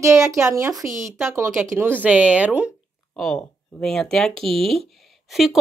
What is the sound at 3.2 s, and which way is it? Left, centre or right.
Speech, centre.